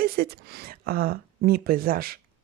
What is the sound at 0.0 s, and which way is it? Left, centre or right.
A woman's voice, right.